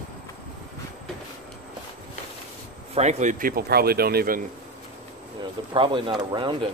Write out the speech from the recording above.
Frankly, people probably don't even, they're probably not around anymore.